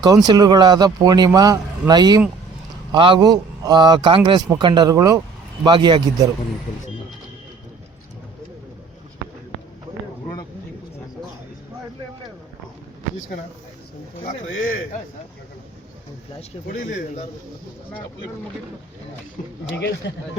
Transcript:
ಕೌನ್ಸಿಲರ್ಗಳಾದ ಪೂರ್ಣಿಮಾ, ನಯೀಂ ಹಾಗೂ ಕಾಂಗ್ರೆಸ್ ಮುಖಂಡರುಗಳು ಭಾಗಿಯಾಗಿದ್ದರು.